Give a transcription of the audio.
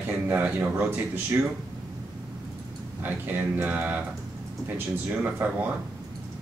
Can rotate the shoe. I can pinch and zoom if I want.